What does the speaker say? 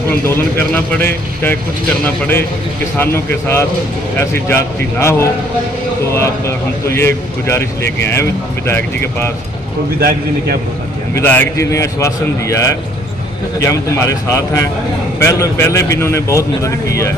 आंदोलन करना पड़े, चाहे कुछ करना पड़े, किसानों के साथ ऐसी ज्यादती ना हो। तो आप हमको ये गुजारिश लेके आए हैं विधायक जी के पास। तो विधायक जी ने क्या भरोसा दिया? विधायक जी ने आश्वासन दिया है कि हम तुम्हारे साथ हैं। पहले पहले भी इन्होंने बहुत मदद की है।